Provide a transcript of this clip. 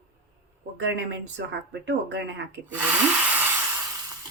ಒಗ್ಗರಣೆ ಮೆಣಸು ಹಾಕಿಬಿಟ್ಟು ಒಗ್ಗರಣೆ ಹಾಕಿಟ್ಟಿದ್ದೀನಿ.